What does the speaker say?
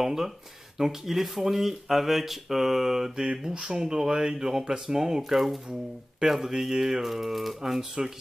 Donc il est fourni avec des bouchons d'oreilles de remplacement au cas où vous perdriez un de ceux qui